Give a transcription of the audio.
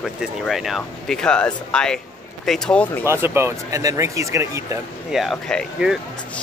With Disney right now because they told me. Lots of bones, and then Rinky's gonna eat them. Yeah, okay. You're.